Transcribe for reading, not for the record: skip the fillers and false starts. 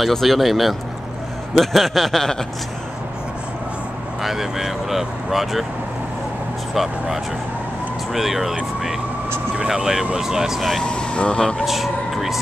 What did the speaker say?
I gonna say your name now. Hi there, man. What up, Roger? What's poppin', Roger? It's really early for me, given how late it was last night. How much grease.